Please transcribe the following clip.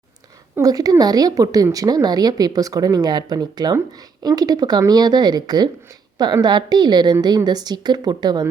உங்கள்கிட்ட நிறையா பொட்டு இருந்துச்சுன்னா நிறையா பேப்பர்ஸ் கூட நீங்கள் ஆட் பண்ணிக்கலாம். என்கிட்ட இப்போ கம்மியாக தான் இருக்குது. இப்போ அந்த அட்டையிலேருந்து இந்த ஸ்டிக்கர் பொட்டை வந்து.